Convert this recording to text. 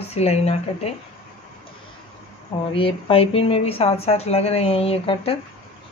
सिलाई ना कटे। और ये पाइपिंग में भी साथ साथ लग रहे हैं ये कट।